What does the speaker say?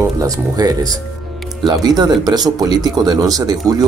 Las mujeres. La vida del preso político del 11 de julio